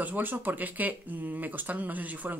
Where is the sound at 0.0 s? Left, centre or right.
Right.